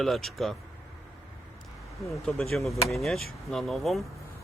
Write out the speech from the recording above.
Leczka. No to będziemy wymieniać na nową.